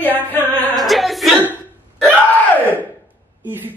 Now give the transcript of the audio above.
Aka. Hey! If you